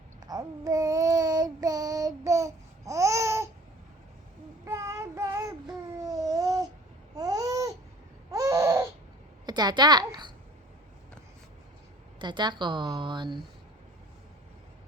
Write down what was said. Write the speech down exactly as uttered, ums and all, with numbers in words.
จ๋าจ้า จ๋าจ้าก่อน